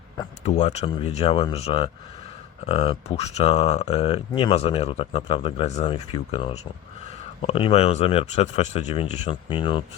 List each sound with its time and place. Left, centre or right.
0.4 s speech: left